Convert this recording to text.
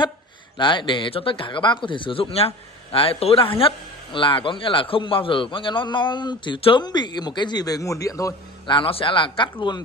Đấy, để cho tất cả các bác có thể sử dụng nhá. Đấy, tối đa nhất là có nghĩa là không bao giờ, có nghĩa nó chỉ chớm bị một cái gì về nguồn điện thôi là nó sẽ là cắt luôn.